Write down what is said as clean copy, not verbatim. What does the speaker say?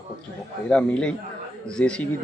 কর্তৃপক্ষ, এরা মিলেই জেসিবি।